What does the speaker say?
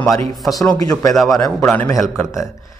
हमारी फसलों की जो पैदावार है वो बढ़ाने में हेल्प करता है।